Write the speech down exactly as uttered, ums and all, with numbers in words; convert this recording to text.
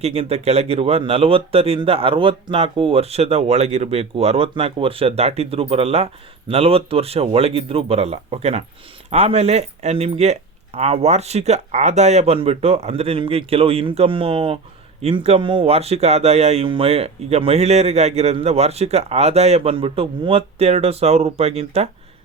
ಗಿಂತ ಕೆಳಗಿರುವ ನಲವತ್ತರಿಂದ ಅರವತ್ನಾಲ್ಕು ವರ್ಷದ ಒಳಗಿರಬೇಕು. ಅರವತ್ನಾಲ್ಕು ವರ್ಷ ದಾಟಿದ್ರೂ ಬರಲ್ಲ, ನಲವತ್ತು ವರ್ಷ ಒಳಗಿದ್ರೂ ಬರಲ್ಲ, ಓಕೆನಾ? ಆಮೇಲೆ ನಿಮಗೆ ಆ ವಾರ್ಷಿಕ ಆದಾಯ ಬಂದುಬಿಟ್ಟು, ಅಂದರೆ ನಿಮಗೆ ಕೆಲವು ಇನ್ಕಮ್ಮು ಇನ್ಕಮ್ಮು ವಾರ್ಷಿಕ ಆದಾಯ ಈ ಮೈ ಈಗ ಮಹಿಳೆಯರಿಗಾಗಿರೋದ್ರಿಂದ ವಾರ್ಷಿಕ ಆದಾಯ ಬಂದುಬಿಟ್ಟು ಮೂವತ್ತೆರಡು ಸಾವಿರ ರೂಪಾಯಿಗಿಂತ.